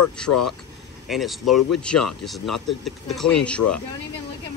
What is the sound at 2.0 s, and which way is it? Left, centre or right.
Speech, left.